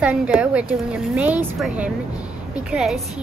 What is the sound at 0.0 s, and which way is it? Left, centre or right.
Speech, centre.